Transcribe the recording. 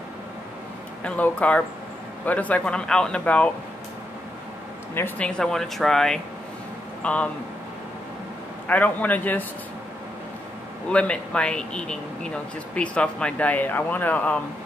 and low carb. But it's like when I'm out and about and there's things I want to try, I don't want to just limit my eating, you know, just based off my diet. I want to